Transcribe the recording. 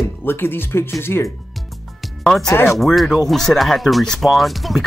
Look at these pictures here. On to that weirdo who said I had to respond.